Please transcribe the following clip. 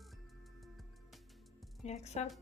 یک سر.